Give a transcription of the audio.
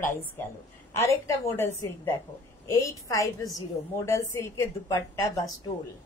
Price গেল। আরেকটা modal silk দেখো, 850, মোডাল সিল্কের দুপাট্টা বা স্টোল।